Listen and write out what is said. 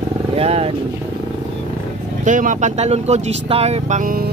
Yan. Ito yung mga pantalon ko, G-Star, pang